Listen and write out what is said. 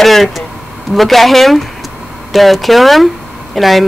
Better look at him to kill him, and I